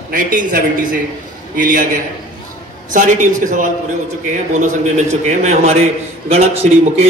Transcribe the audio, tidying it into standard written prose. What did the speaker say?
1970 से ये लिया गया है। सारी टीम्स के सवाल पूरे हो चुके हैं, बोनस अंक भी मिल चुके हैं। मैं हमारे गणक श्री मुकेश।